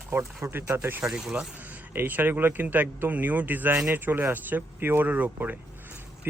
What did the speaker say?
কটখটি তাঁতের শাড়িগুলো। এই শাড়িগুলো কিন্তু একদম নিউ ডিজাইনে চলে আসছে পিওরের ওপরে।